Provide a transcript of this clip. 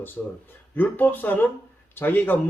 것은 율법사는 자기가